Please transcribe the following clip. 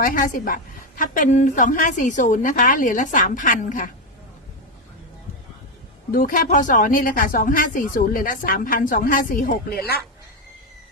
150 บาท ถ้าเป็น2540นะคะ เหรียญละ3,000ค่ะ ดูแค่พศนี่เลยค่ะ2540เหรียญละ3,000 2546เหรียญละ